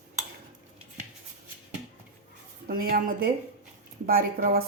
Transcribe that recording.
तुम्ही यामध्ये बारीक रवा.